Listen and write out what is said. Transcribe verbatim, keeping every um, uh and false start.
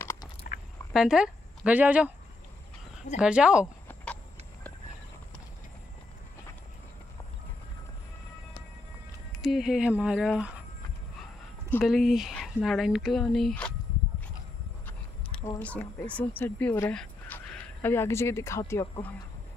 Panther घर जाओ, जाओ घर जाओ। ये है हमारा गली नारायण कॉलोनी और यहाँ पे सनसेट भी हो रहा है। अभी आगे जगह दिखाती हूँ आपको।